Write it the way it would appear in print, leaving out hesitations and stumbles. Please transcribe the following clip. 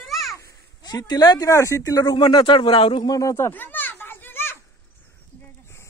सित्तीले तिमीहरू सित्तीले रुखमा नचढ बुढा, रुखमा नचढ।